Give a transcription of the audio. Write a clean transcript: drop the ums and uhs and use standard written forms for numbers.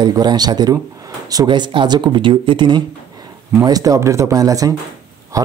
गराएँ साथीहरू। So guys, आजको video यति नै। म यस्तै अपडेट तपाईँलाई चाहिँ।